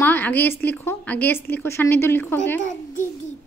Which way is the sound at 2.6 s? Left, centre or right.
Left.